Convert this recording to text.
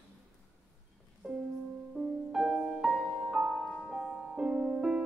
(no speech)